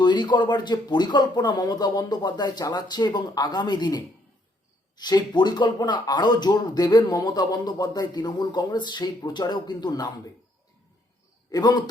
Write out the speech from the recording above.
তৈরি করবার যে পরিকল্পনা মমতা বন্দ্যোপাধ্যায় চালাচ্ছে এবং আগামী দিনে সেই পরিকল্পনা আরও জোর দেবেন মমতা বন্দ্যোপাধ্যায়, তৃণমূল কংগ্রেস সেই প্রচারেও কিন্তু নামবে। এবং